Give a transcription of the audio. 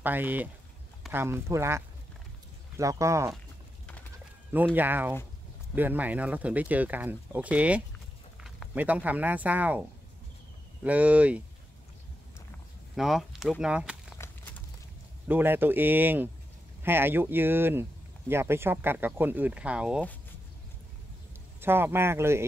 ไปทำธุระ แล้วก็นู่นยาวเดือนใหม่เนาะเราถึงได้เจอกัน โอเค ไม่ต้องทำหน้าเศร้า เลย เนาะลูกเนาะ ดูแลตัวเอง ให้อายุยืน อย่าไปชอบกัดกับคนอื่นเขา ชอบมากเลย